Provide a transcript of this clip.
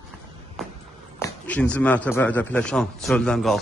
İkinci mərtəbədə pilləkən çöldən qalxır.